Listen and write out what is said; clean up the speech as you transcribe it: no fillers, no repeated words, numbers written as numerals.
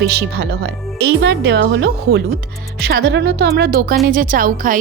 বেশি ভালো হয়। এইবার দেওয়া হলো হলুদ। সাধারণত আমরা দোকানে যে চাউ খাই